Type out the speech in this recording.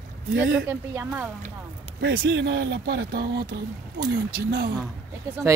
Y otros que en pijamados andaban. Pues sí, no, la para estaban otros puños enchinados. Ah. Es que son.